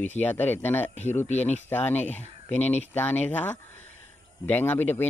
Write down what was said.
24 එතන හිරු තියෙන ස්ථානයේ පෙනෙන ස්ථානය සහ දැන් අපිට.